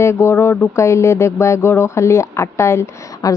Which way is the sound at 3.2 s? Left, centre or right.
Left.